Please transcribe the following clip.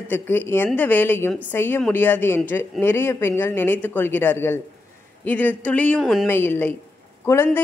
எந்த வேலையும் செய்ய முடியாது என்று நிறைய பெண்கள் நினைத்து கொள்கிறார்கள். இதில் துளியும் உண்மை இல்லை. குழந்தை.